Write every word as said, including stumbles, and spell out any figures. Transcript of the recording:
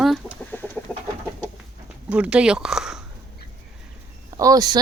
Burada yok. Olsun.